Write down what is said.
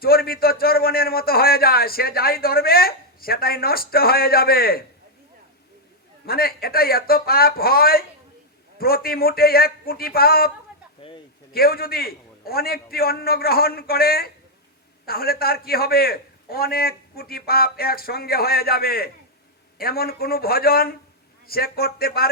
চর্বিত চর্বণের মতো হয়ে যায়, সে যাই ধরবে সেটাই নষ্ট হয়ে যাবে। মানে এটা এত পাপ হয়, প্রতি মুঠে 1 কোটি পাপ। কেউ যদি অনেকটি অন্ন গ্রহণ করে তাহলে তার কি হবে? অনেক কোটি পাপ একসঙ্গে হয়ে যাবে। এমন কোন ভজন সে করতে পারবে।